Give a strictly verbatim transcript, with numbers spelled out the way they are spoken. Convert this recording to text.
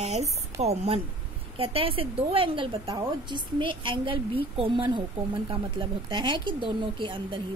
As common. कहते हैं ऐसे दो एंगल बताओ जिसमें angle B common हो। कॉमन का मतलब होता है कि दोनों के अंदर ही।